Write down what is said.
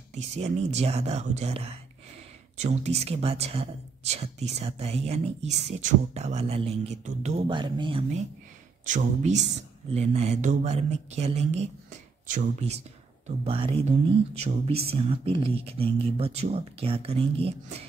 36 यानी ज़्यादा हो जा रहा है। 34 के बाद 36 आता है, यानी इससे छोटा वाला लेंगे। तो दो बार में हमें 24 लेना है। दो बार में क्या लेंगे? 24। तो 12 दूनी 24 यहाँ पे लिख देंगे। बच्चों अब क्या करेंगे?